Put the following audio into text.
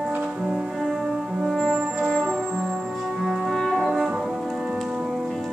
(no speech)